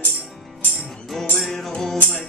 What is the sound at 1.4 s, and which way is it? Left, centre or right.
Music, centre.